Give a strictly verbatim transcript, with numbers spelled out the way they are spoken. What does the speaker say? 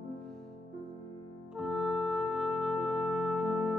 (no speech)